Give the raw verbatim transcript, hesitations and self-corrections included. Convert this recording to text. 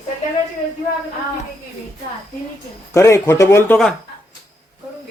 संध्याकाळच्या वेळेस दिवा अगरबत्ती नाही केली. करे खोटं बोलतो का? करून.